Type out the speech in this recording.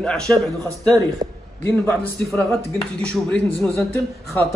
Aɛcab ɛdu xas ttarix. Din baɛḍ listifraɣat teggent di cubriten znuzan-ten xaṭa.